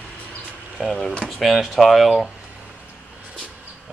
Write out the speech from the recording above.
Kind of a Spanish tile.